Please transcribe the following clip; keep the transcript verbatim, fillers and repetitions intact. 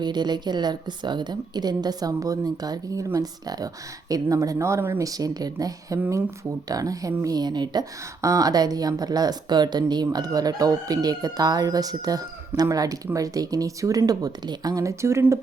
വീഡിയോയിലേക്ക് എല്ലാവർക്കും സ്വാഗതം. ഇതെന്താ സംഭവം നിങ്ങൾക്ക് ആർക്കെങ്കിലും മനസ്സിലായോ? ഇത് നമ്മുടെ നോർമൽ മെഷീനിലിരുന്ന ഹെമ്മിങ് ഫൂട്ടാണ്. ഹെം ചെയ്യാനായിട്ട്, അതായത് ഈ അമ്പർല സ്കേർട്ടിന്റെയും അതുപോലെ ടോപ്പിന്റെയൊക്കെ താഴ്വശത്ത് നമ്മൾ അടിക്കുമ്പോഴത്തേക്കിനി ചുരുണ്ട് പോകത്തില്ലേ, അങ്ങനെ ചുരുണ്ട്.